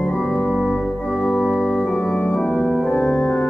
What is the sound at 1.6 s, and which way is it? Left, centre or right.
Organ, centre.